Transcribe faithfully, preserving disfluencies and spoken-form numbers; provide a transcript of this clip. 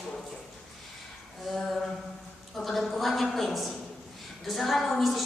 Відсотків. Е, Оподаткування пенсій. До загального місячного